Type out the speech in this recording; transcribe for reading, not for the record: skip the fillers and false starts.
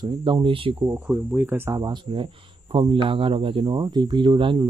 ဆိုရင်3 4 8 9အခွေမွေးကစားပါဆိုတော့ formula ကတော့ဗျာကျွန်တော်ဒီဗီဒီယိုတိုင်းလို။